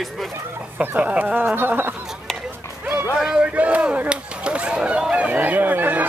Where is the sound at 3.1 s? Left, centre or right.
Centre.